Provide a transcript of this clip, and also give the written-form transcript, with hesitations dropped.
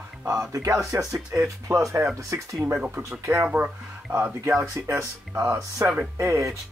The Galaxy S6 Edge Plus have the 16 megapixel camera. The Galaxy S7 Edge